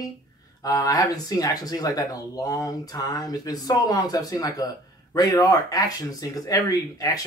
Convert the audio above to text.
I haven't seen action scenes like that in a long time. It's been so long since I've seen like a rated R action scene, because every action